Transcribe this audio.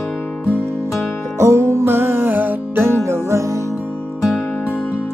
Oh my dang-a-lang.